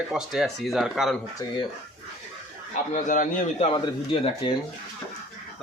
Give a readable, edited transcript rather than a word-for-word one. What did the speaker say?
কষ্টে আছি, যার কারণ হচ্ছে গিয়ে আপনারা যারা নিয়মিত আমাদের ভিডিও দেখেন।